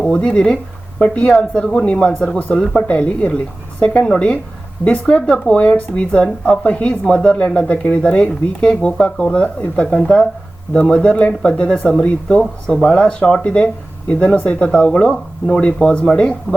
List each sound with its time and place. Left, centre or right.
0.0 s speech: centre